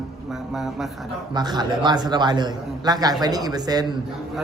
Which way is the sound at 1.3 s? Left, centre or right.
Centre.